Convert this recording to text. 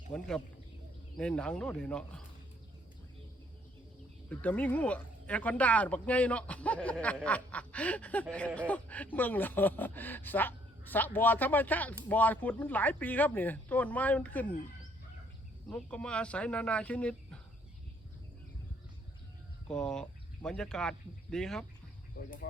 เหมือนกับ ในหนังเนาะเดี๋ยวเนาะ จะมีงูแอคอนดาบักไงเนาะ เมืองเหรอ สระบ่อธรรมชาติบ่อผุดมันหลายปีครับนี่ต้นไม้มันขึ้น นกก็มาอาศัยนานาชนิด ก็บรรยากาศดีครับ โดยเฉพาะ